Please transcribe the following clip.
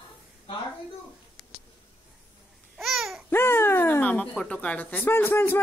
मामा photo काढत आहे. Smile, smile, smile.